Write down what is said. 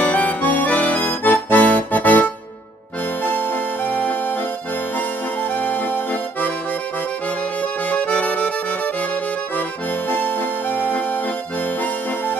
(no speech)